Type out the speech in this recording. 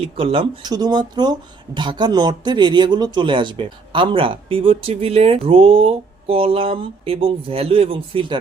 Click করলাম, শুধুমাত্র ঢাকা নর্থের এরিয়াগুলো চলে আসবে। আমরা পিভট টেবিলের রো, কলাম এবং ভ্যালু এবং ফিল্টার।